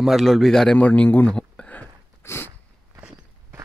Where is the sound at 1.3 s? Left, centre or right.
Centre.